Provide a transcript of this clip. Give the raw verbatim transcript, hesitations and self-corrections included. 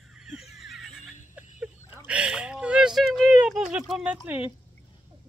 Je suis le mur parce que je vais pas mettre les.